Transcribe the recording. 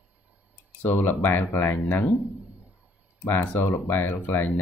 show label កន្លែងហ្នឹងបាទ show label កន្លែង។